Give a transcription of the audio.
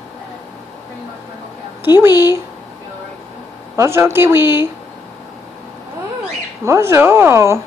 Kiwi. Bonjour, Kiwi. Bonjour.